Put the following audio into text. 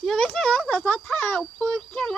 Yog peb sib txhob thaij pw kiag.